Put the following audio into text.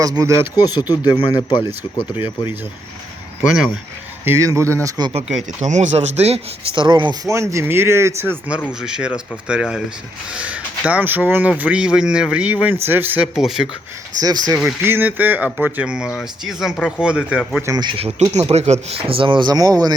Вас буде откос отут, де в мене палець, котрий я порізав. Поняли? І він буде на склопакеті. Тому завжди в старому фонді міряється знаружи, ще раз повторяюся. Там, що воно в рівень, не в рівень, це все пофіг. Це все ви піните, а потім стізом проходите, а потім ще що. Тут, наприклад, замовлений.